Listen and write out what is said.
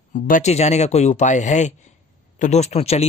बचे जाने का कोई उपाय है? तो दोस्तों चलिए।